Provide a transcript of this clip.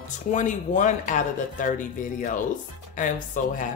21 out of the 30 videos. I am so happy.